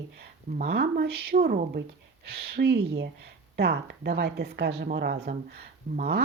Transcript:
Мама що робить? Шиє. Так, давайте скажемо разом. Мама.